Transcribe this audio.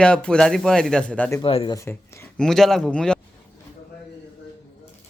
দাদি পড়াই দিতেছে, দাদি পড়াই দিতেছে। মোজা লাগবো, মোজা।